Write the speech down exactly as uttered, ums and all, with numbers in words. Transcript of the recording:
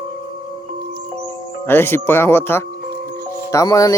Ay, si pangawat ha. Tama na ni.